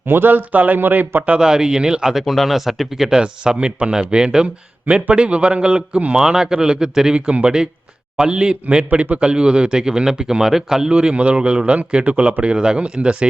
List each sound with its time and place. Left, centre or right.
0.1 s speech: right
1.4 s speech: centre
2.1 s speech: centre
3.2 s a man's voice: centre